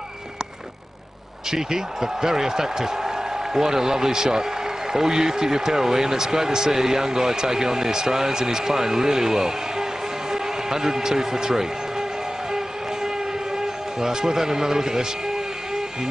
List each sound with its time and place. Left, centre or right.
1.5 s speech: centre
14.0 s speech: centre